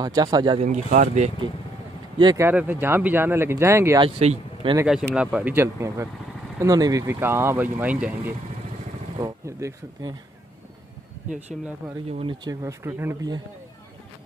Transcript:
चस आ जाती है इनकी खार देख के। ये कह रहे थे जहाँ भी जाना है लेकिन जाएंगे आज सही। मैंने कहा शिमला पहाड़ी चलते हैं फिर। इन्होंने भी कहा हाँ भाई वहीं जाएंगे। तो ये देख सकते हैं ये शिमला पहाड़ी है, वो नीचे एक रेस्टोरेंट भी है।